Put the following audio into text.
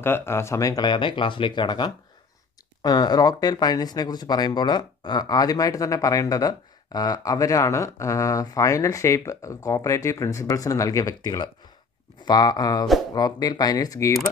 നമുക്ക് സമയം കളയാതെ ക്ലാസ്സിലേക്ക് കടക്കാം. റോച്ച്ഡേൽ പയനീഴ്സിനെ കുറിച്ച് പറയുമ്പോൾ ആദ്യമായിട്ട് തന്നെ പറയേണ്ടത് അവരാണ് final shape cooperative പ്രിൻസിപ്പിൾസിന് നൽകിയ വ്യക്തികൾ. Rochdale pioneers give